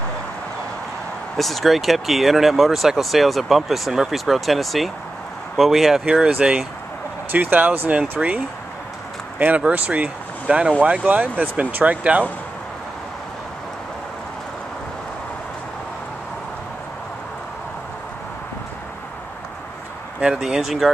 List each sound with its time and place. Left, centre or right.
1.3 s speech: centre
6.2 s speech: centre
7.3 s speech: right
8.2 s speech: centre
9.7 s speech: right
20.2 s speech: centre